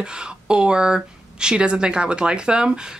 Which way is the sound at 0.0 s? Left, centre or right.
Right.